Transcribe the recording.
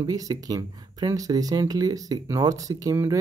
B Sikkim. Friends, recently North ସିକିମ୍ରେ।